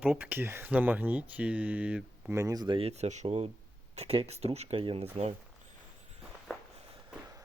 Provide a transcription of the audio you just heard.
Пробки на магніті, мені здається, що таке як стружка, я не знаю.